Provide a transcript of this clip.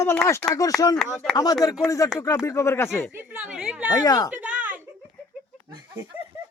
Last আকর্ষণ আমাদের কলিজার টুকরা বিপ্লবের কাছে। ভাইয়া।